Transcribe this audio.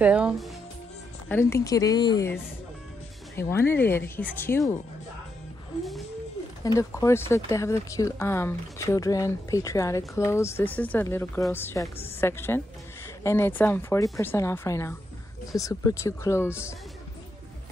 Sale. I don't think it is. I wanted it. He's cute. And of course, look, they have the cute children patriotic clothes. This is the little girls section, and it's 40% off right now. So super cute clothes.